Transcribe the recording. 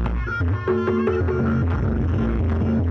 (no speech)